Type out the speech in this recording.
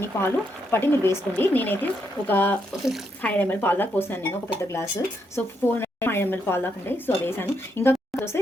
పాలు పట్టి మీరు వేసుకోండి. నేనైతే ఒక 5 ml పాలు దాకా పోసాను నేను, ఒక పెద్ద glass. So 400 ml పాలు దాకా ఉంటాయి. సో అవి వేసాను. ఇంకా వస్తే.